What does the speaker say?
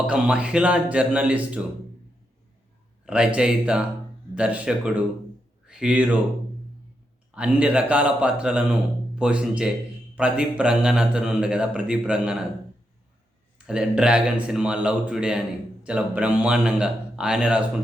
ఒక మహిళా జర్నలిస్టు, రచయిత, దర్శకుడు, హీరో, అన్ని రకాల పాత్రలను పోషించే ప్రదీప్ రంగనాథన్ ఉండు కదా, ప్రదీప్ రంగనాథ్, అదే dragon cinema, love today అని చాలా బ్రహ్మాండంగా ఆయనే రాసుకుంటూ.